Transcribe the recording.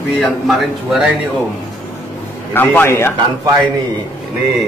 Yang kemarin juara ini Om. Kanva ini ya? Kanva ini. Ini.